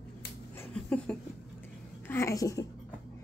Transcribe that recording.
Hi.